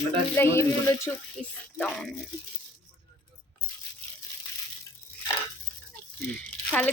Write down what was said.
ఇందులో ఏముందో చూపిస్తాను.